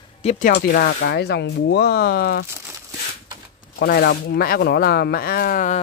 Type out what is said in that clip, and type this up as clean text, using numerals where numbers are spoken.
Tiếp theo thì là cái dòng búa, con này là mã của nó là mã.